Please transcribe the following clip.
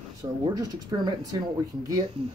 So we're just experimenting, seeing what we can get and